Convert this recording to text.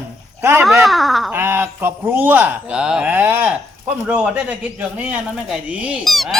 ใกล้แบบครอบครัว ครับ ผมรู้ว่าเศรษฐกิจช่วงนี้มันไม่ค่อยดีใช่ไหม